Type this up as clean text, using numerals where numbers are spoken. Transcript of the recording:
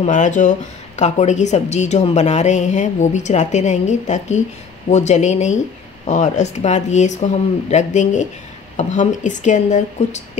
हमारा जो काकोड़े की सब्जी जो हम बना रहे हैं वो भी चलाते रहेंगे ताकि वो जले नहीं। और उसके बाद ये इसको हम रख देंगे। अब हम इसके अंदर कुछ